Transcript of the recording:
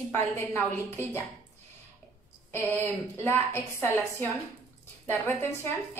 Principal de Nauli Kriya. La exhalación, la retención.